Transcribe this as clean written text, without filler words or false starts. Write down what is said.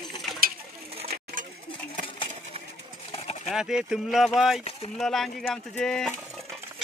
Kate tumlo bai, tumlo langgi gamchuje.